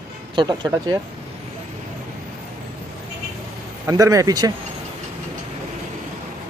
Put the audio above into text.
छोटा छोटा चेयर अंदर में है, पीछे।